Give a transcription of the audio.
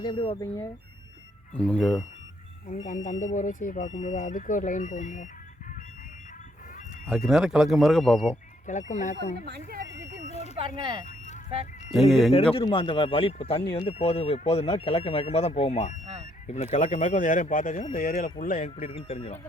அது எப்படி பார்ப்பீங்க? இங்கே. அங்கே அந்த போர் வச்சு பார்க்கும்போது அதுக்கு ஒரு லைன் போகுங்க. அதுக்கு நேரம் கிழக்கு மேற்க பார்ப்போம். கிழக்கும் மேற்கும். நீங்கள் எங்கே தெரிஞ்சிருமா அந்த வழி? இப்போ தண்ணி வந்து போகுதுன்னா கிழக்கு மேற்கமாக தான் போகுமா? இப்போ கிழக்கு மேற்க அந்த ஏரியா பார்த்தாச்சுன்னா அந்த ஏரியாவில் ஃபுல்லாக எப்படி இருக்குன்னு தெரிஞ்சிடும்.